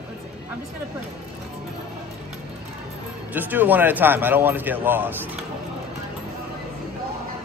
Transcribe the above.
Let's see. I'm just gonna put it. Just do it one at a time. I don't want to get lost.